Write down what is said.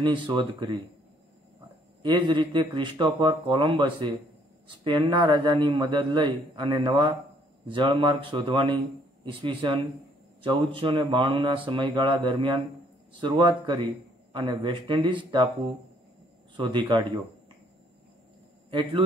ની શોધ કરી. એ જ રીતે ક્રિસ્ટોફર કોલમ્બસે સ્પેનના રાજાની મદદ લઈ અને નવા જળમાર્ગ શોધવાની ઈસવીસન 1492ના સમયગાળા દરમિયાન શરૂઆત કરી અને વેસ્ટ ઇન્ડિઝ ટાપુ શોધી કાઢ્યો. એટલું.